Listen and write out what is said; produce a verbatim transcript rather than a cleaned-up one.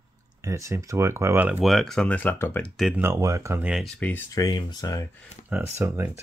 It seems to work quite well. It works on this laptop. It did not work on the H P Stream, so that's something to